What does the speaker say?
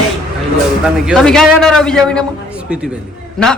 તમે કયો. તમે ક્યાં જનારા બીજા મહિનામાં? સ્પીતિ વેલી. ના.